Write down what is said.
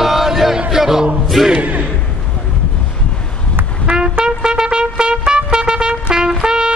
Sì!